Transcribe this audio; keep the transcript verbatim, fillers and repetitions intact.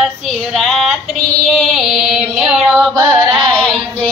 શિવરાત્રીએ મેળો ભરાય છે.